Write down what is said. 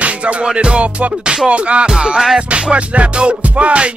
I want it all, fuck the talk. I ask my questions after open fire.